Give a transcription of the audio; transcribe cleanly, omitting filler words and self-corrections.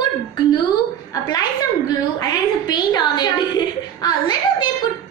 Put glue, apply some glue. I think the paint on it. A little they put.